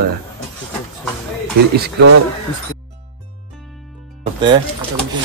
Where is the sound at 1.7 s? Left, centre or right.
Right.